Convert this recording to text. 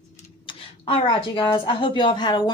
All right, you guys, I hope you all have had a